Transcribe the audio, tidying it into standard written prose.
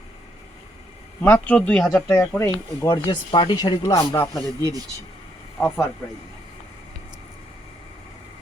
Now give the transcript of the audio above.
মাত্র 2000 টাকা করে এই গর্জিয়াস পার্টি শাড়িগুলো আমরা আপনাদের দিয়ে দিচ্ছি অফার প্রাইসে।